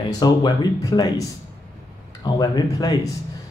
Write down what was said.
So when we place